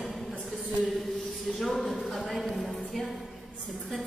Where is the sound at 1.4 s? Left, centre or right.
Centre.